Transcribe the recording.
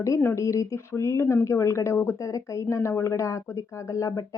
ನೋಡಿ, ಈ ರೀತಿ ಫುಲ್ಲು ನಮಗೆ ಒಳಗಡೆ ಹೋಗುತ್ತೆ. ಆದರೆ ಕೈನ ನಾವು ಒಳಗಡೆ ಹಾಕೋದಕ್ಕಾಗಲ್ಲ, ಬಟ್ಟೆ.